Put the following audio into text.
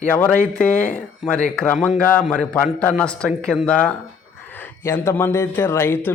ఎవరైతే మరి క్రమంగా మరి పంట నష్టం కింద ఎంతమంది అయితే రైతులు.